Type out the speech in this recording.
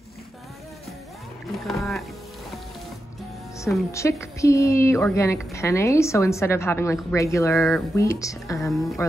I got some chickpea organic penne. So instead of having like regular wheat or